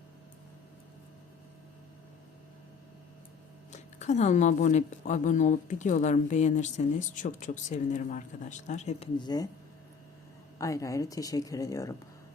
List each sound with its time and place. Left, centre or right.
3.7 s speech: left
10.6 s speech: centre